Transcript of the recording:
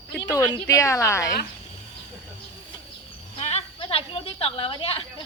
พี่ตูนเตี้ยหลาย ฮะไม่ถ่ายคลิปลง TikTok แล้ววะเนี่ย